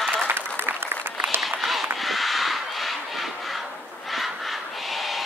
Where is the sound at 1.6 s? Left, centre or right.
Centre.